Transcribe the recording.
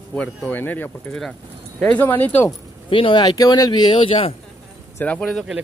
Puerto Veneria, ¿por qué será? ¿Qué hizo, manito? Fino, vea, ahí quedó en el video ya. ¿Será por eso que le